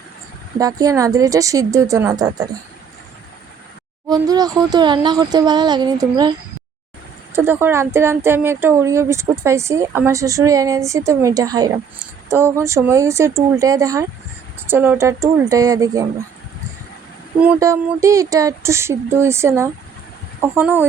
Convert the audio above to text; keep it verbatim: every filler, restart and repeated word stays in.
ডাকিয়া না দিলে এটা সিদ্ধ হতো না তাড়াতাড়ি। বন্ধুরা, খুব তো রান্না করতে ভালো লাগেনি তোমরা? তো দেখো, রাঁধতে রাঁধতে আমি একটা ওরিও বিস্কুট পাইছি, আমার শাশুড়ি এনে দিছি, তো আমি এটা খাইলাম। তো এখন সময় গেছে একটু উল্টাইয়া দেখার, চলো ওটা একটু উল্টাইয়া দেখি আমরা। মোটামুটি এটা একটু সিদ্ধ হয়েছে না এখনও।